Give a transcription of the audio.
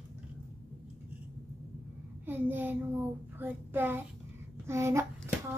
And then we'll put that plant up top.